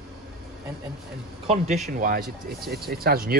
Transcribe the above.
And condition wise, it's as new.